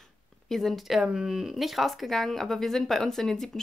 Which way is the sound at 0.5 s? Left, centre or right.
Centre.